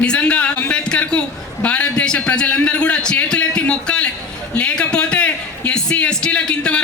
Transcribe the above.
నిజంగా అంబేద్కర్ కు భారతదేశ ప్రజలందరూ కూడా చేతులెత్తి మొక్కాలి. లేకపోతే ఎస్సీ ఎస్టీలకు ఇంతవరకు.